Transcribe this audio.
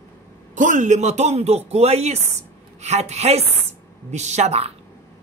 كل ما تمضغ كويس هتحس بالشبع.